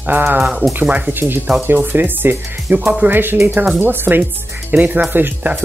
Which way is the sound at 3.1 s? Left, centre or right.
Right.